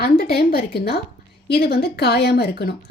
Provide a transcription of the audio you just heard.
அந்த டைம் வரைக்கும் தான் இது வந்து காயாமல் இருக்கணும்.